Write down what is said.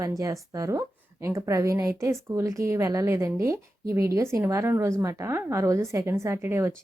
పనిచేస్తారు. ఇంకా ప్రవీణ్ అయితే స్కూల్కి వెళ్ళలేదండి. ఈ వీడియో శనివారం రోజు మాట. ఆ రోజు సెకండ్ సాటర్డే వచ్చింది.